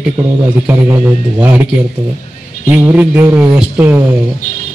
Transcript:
ಕೊಡೋದು ಅಧಿಕಾರಿಗಳ ಒಂದು ವಾಡಿಕೆ ಇರ್ತದೆ. ಈ ಊರಿನ ದೇವರು ಎಷ್ಟು.